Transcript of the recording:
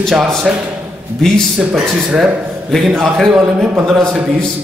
4 set, 20 से 25 rap, लेकिन आखिरी वाले में 15 से 20।